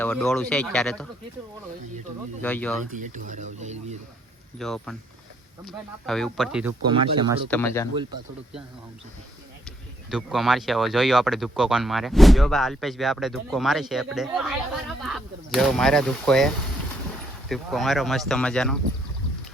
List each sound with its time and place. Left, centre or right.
0.0 s speech: centre
2.4 s speech: centre
2.9 s speech: right
4.5 s speech: centre
6.9 s speech: centre
7.5 s speech: centre
9.6 s speech: centre
17.5 s speech: centre